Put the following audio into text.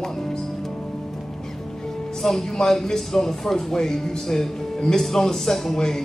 Wonders. Some of you might have missed it on the first wave. You said, and missed it on the second wave.